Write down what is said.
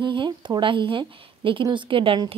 है, थोड़ा ही है, लेकिन उसके डंठे।